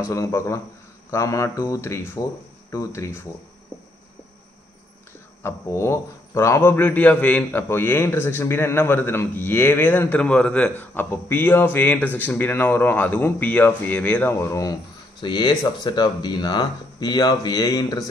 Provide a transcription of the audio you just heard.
சொல்லுங்கள் பார்க்கலாம். காமனாக 2 3 4 2 3 4. அப்போது ப்ராபபிலிட்டி ஆஃப் ஏ, அப்போ ஏ இன்டர்செக்ஷன் பின்னா என்ன வருது நமக்கு? ஏவே தான் திரும்ப வருது. அப்போ P of A intersection பின்னு என்ன வரும்? அதுவும் பி ஆஃப் ஏவே தான் வரும். So A subset of Bina P of A.